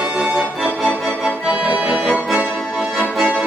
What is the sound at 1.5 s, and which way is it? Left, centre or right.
Accordion, right.